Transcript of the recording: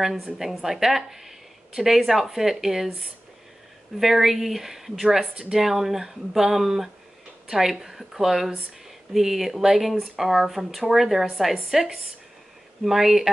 Errands and things like that. Today's outfit is very dressed down bum type clothes. The leggings are from Torrid. They're a size 6. My